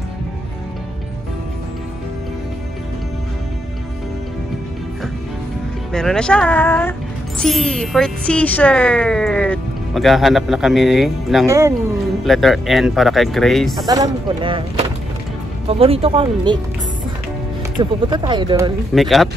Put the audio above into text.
Meron na siya! T for t-shirt! Maghahanap na kami ng N. Letter N para kay Grace. At alam ko na. Paborito ko ang NYX. So, pupunta tayo doon. Makeup?